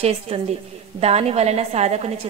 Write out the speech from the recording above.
చేస్తుంది. దాని వలన సాధకుని.